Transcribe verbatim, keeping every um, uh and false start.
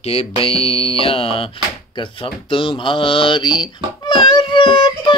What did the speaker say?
के बैया कसम तुम्हारी।